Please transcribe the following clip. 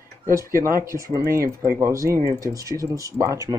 Eu expliquei lá que o Superman ia ficar igualzinho, ia ter os títulos, Batman.